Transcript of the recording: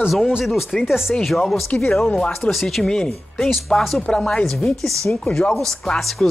11 dos 36 jogos que virão no Astro City Mini. Tem espaço para mais 25 jogos clássicos.